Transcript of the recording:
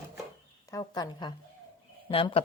เท่ากันค่ะ น้ำกับ